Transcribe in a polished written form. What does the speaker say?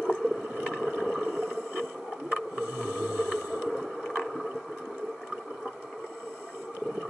(no speech)